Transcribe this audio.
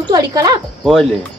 Mtu alikalako. Pole.